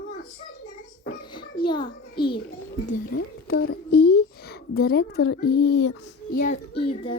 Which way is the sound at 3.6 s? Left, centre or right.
Left.